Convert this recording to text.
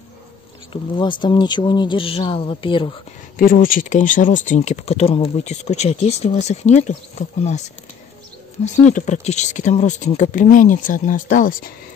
Чтобы у вас там ничего не держало, во-первых. В первую очередь, конечно, родственники, по которым вы будете скучать. Если у вас их нету, как у нас. У нас нету практически там родственника. Племянница одна осталась.